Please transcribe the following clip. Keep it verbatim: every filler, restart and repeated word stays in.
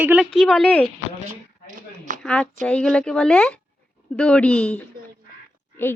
এগুলো কি বলে? আচ্ছা, এইগুলোকে বলে দড়ি। এই।